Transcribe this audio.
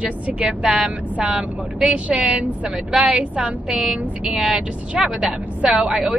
Just to give them some motivation, some advice on things, and just to chat with them. So I always